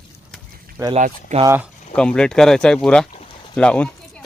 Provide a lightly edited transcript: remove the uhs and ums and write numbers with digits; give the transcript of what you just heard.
आपल्याला आज हा कंप्लीट करायचा आहे पुरा लावून.